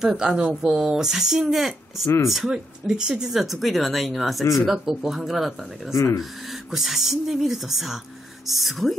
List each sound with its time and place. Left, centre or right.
0.0 s speech: centre
5.9 s speech: left
6.5 s speech: centre